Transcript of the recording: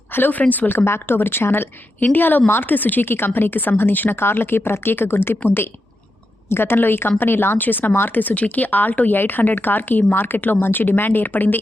Hello friends, welcome back to our channel. ఇండియాలో Maruti Suzuki కంపెనీకి సంబంధించిన కార్లకి ప్రత్యేక గుర్తింపు ఉంది. గతంలో ఈ కంపెనీ లాంచ్ చేసిన మారుతి సుజుకి ఆల్టో 800 కార్కి మార్కెట్లో మంచి డిమాండ్ ఏర్పడింది.